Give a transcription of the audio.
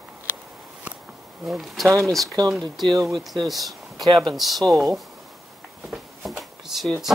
Well, the time has come to deal with this cabin sole. You can see it's